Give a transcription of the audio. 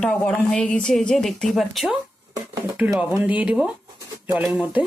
গরম হয়ে গেছে, এই যে দেখতেই পাচ্ছ। একটু লবণ দিয়ে দিব জলের মধ্যে।